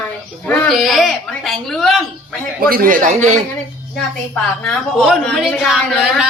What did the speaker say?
โอ้เจ๊มันแต่งเรื่อง ไม่ให้ เมื่อกี้ถือสองจริง ไม่งั้นหน้าตีปากนะเพราะ โอ้ยหนูไม่ได้ทำเลยนะ